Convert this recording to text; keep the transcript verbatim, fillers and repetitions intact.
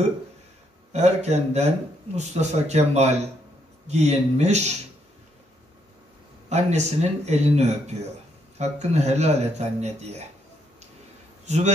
Erkenden Mustafa Kemal giyinmiş, annesinin elini öpüyor. Hakkını helal et anne diye. Zübeyir.